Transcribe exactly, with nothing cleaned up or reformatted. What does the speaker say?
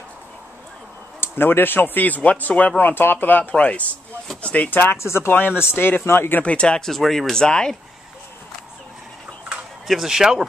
No additional fees whatsoever on top of that price. State taxes apply in the state. If not, you're gonna pay taxes where you reside. Give us a shout. We're